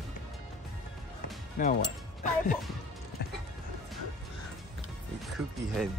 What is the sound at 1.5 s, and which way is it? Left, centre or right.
Speech, left.